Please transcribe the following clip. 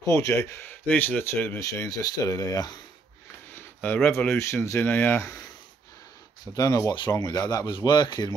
Paul G. These are the two machines. They're still in here. Revolution's in here. So I don't know what's wrong with that. That was working.